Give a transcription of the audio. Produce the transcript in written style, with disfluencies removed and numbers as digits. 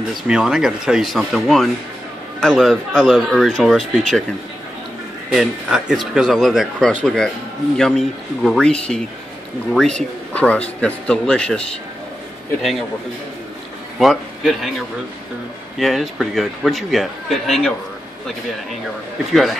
This meal, and I got to tell you something. One, I love original recipe chicken, and it's because I love that crust. Look at that yummy, greasy, greasy crust that's delicious. Good hangover food. What? Good hangover food. Yeah, it is pretty good. What'd you get? Good hangover. Like if you had a hangover. If you had a